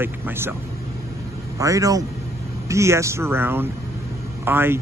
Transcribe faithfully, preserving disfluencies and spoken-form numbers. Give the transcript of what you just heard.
Like myself. I don't B S around. I